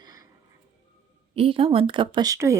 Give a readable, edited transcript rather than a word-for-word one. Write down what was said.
ಈಗ 1 ಕಪ್ಪಷ್ಟು.